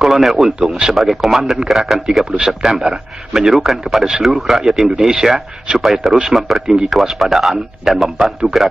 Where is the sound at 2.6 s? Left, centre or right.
Centre.